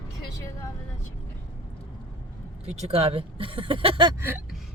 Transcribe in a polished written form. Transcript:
Köşeye abi de çıktı. Küçük abi.